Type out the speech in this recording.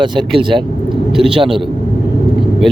Circle sir, Tiruchanur.